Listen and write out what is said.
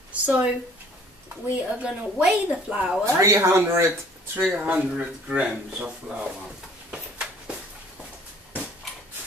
So we are going to weigh the flour. 300 grams of flour.